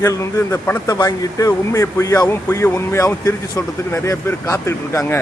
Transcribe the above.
வந்து இந்த பணத்தை வாங்கிட்டு உண்மையை பொய்யாவும் பொய்யை உண்மையாகவும் திருச்சி சொல்றதுக்கு நிறைய பேர் காத்துக்கிட்டு இருக்காங்க.